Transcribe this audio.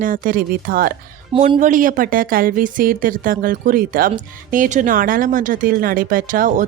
தெரிவித்தார். முன்மொழியப்பட்ட கல்வி சீர்திருத்தங்கள் குறித்து நேற்று நாடாளுமன்றத்தில் நடைபெற்ற